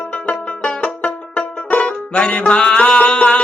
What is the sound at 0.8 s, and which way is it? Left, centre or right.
Music, left.